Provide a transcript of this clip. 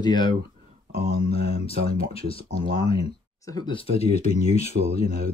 Video on selling watches online. So I hope this video has been useful. You know,